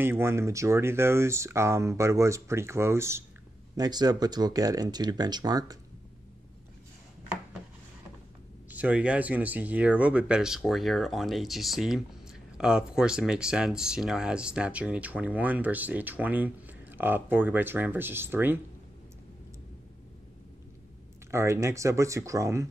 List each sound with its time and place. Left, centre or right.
0.0 s speech: centre
8.6 s speech: centre
21.3 s speech: centre